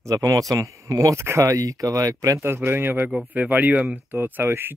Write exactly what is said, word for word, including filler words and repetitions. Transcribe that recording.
Za pomocą młotka i kawałek pręta zbrojeniowego wywaliłem to całe sito.